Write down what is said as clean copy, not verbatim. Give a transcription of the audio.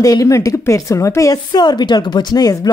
அந்த எலிமெண்ட்டுக்கு பேர் சொல்லுவோம். இப்போ எஸ் ஆர்பிட்டாலுக்கு போச்சுன்னா எஸ்.